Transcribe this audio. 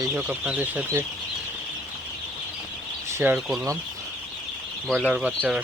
যাই হোক, আপনাদের সাথে শেয়ার করলাম ব্রয়লার বাচ্চা।